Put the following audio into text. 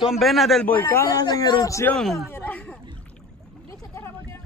Son venas del volcán, hacen erupción.